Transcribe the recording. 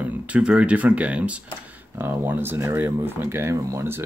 Two very different games. One is an area movement game and one is a